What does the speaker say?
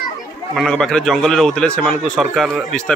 ମାନଙ୍କ ପାଖରେ ଜଙ୍ଗଲରେ ରହୁଥିଲେ, ସେମାନଙ୍କୁ ସରକାର ବିସ୍ଥାପିତ।